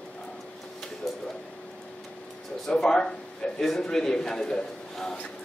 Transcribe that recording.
It does the right thing. So far, there isn't really a candidate.